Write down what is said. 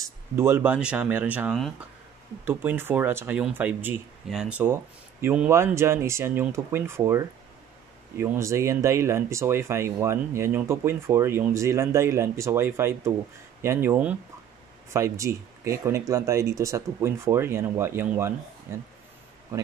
Dual band siya, meron siyang 2.4 at saka yung 5G. Yan. So, yung 1 dyan is yan yung 2.4. Yung Zeeland Island, Piso Wi-Fi 1, yan yung 2.4. Yung Zealand Island, Piso Wi-Fi 2, yan yung 5G. Okay, connect lang tayo dito sa 2.4, yan yung 1. Yan. Connect.